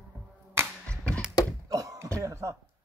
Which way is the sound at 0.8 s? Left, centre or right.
Centre.